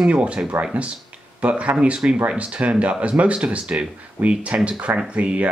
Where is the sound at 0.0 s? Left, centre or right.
Right.